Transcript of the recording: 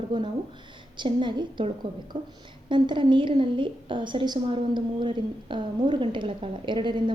ನಾವು ಚೆನ್ನಾಗಿ ತೊಳ್ಕೊಬೇಕು. ನಂತರ ನೀರಿನಲ್ಲಿ ಸರಿಸುಮಾರು ಒಂದು 3 ಗಂಟೆಗಳ ಕಾಲ, 2ರಿಂದ.